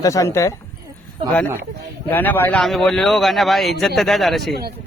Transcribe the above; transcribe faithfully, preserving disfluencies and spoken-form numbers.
शांत आहे. गाण्या गाण्या भाईला आम्ही बोललो, गाण्या भाई, इज्जत तर द्या जराशी.